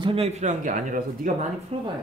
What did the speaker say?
설명이 필요한 게 아니라서 네가 많이 풀어봐야.